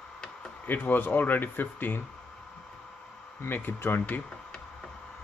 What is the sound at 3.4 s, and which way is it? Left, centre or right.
Speech, left.